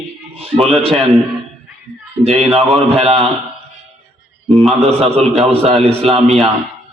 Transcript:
বলেছেন যে নগর ভেলা মাদ্রাসাতুল কাউসার ইসলামিয়া।